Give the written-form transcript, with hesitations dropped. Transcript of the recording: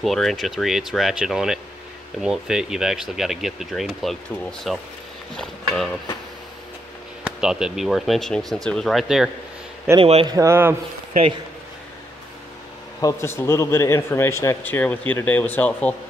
1/4 inch or 3/8 ratchet on it. It won't fit. You've actually got to get the drain plug tool. So thought that'd be worth mentioning since it was right there. Anyway, hey, hope just a little bit of information I could share with you today was helpful.